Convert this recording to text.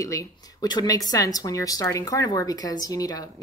Which would make sense when you're starting carnivore because you need a,